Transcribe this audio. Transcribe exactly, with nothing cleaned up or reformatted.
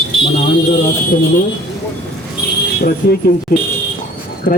మన ఆంధ్ర రాష్ట్రంలో ప్రత్యేకించి.